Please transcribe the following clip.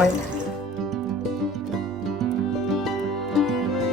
(no speech)